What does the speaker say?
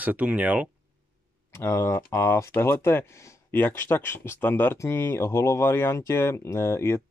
Setu měl. A v téhleté jakž tak standardní holo variantě je.